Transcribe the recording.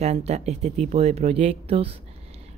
Encanta este tipo de proyectos.